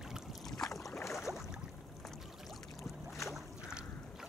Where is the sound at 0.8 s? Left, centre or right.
Left.